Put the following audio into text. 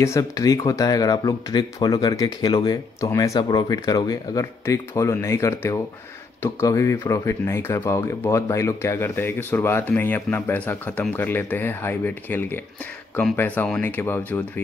ये सब ट्रिक होता है। अगर आप लोग ट्रिक फॉलो करके खेलोगे तो हमेशा प्रॉफिट करोगे, अगर ट्रिक फॉलो नहीं करते हो तो कभी भी प्रॉफिट नहीं कर पाओगे। बहुत भाई लोग क्या करते हैं कि शुरुआत में ही अपना पैसा ख़त्म कर लेते हैं हाई बेट खेल के, कम पैसा होने के बावजूद भी।